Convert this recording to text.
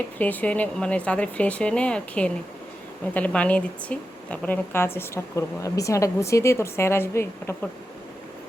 Fresh হয়ে নে, মানে তাড়াতাড়ি ফ্রেশ হয়ে নে আর খেয়ে নে। আমি তাহলে বানিয়ে দিচ্ছি, তারপরে আমি কাজ স্টার্ট করবো। আর বিছানাটা গুছিয়ে দিয়ে তোর স্যার আসবে ফটাফট।